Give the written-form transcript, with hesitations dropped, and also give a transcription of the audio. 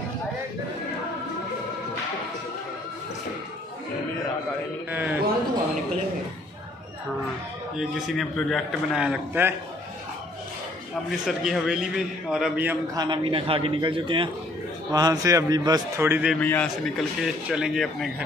हाँ, ये किसी ने प्रोजेक्ट बनाया लगता है अमृतसर की हवेली में। और अभी हम खाना पीना खा के निकल चुके हैं वहाँ से। अभी बस थोड़ी देर में यहाँ से निकल के चलेंगे अपने घर।